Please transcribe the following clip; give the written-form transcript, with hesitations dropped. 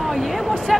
Oh yeah, what's that?